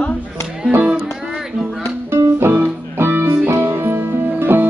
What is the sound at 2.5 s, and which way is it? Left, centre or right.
Music, right.